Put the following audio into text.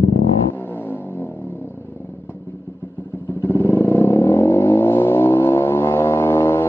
(no speech)